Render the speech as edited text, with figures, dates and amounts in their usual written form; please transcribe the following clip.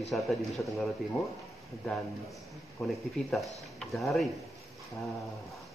Wisata di Nusa Tenggara Timur dan konektivitas dari